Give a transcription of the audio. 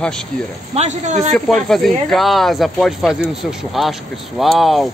Churrasqueira. E você pode fazer em casa, pode fazer no seu churrasco pessoal.